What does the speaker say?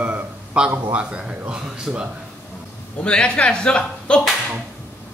八个火花塞还有是吧？我们等一下去看试车吧，走。好。